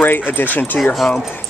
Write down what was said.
Great addition to your home.